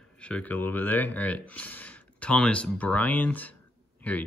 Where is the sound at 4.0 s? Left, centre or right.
Centre.